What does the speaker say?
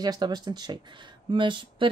Já está bastante cheio. Mas para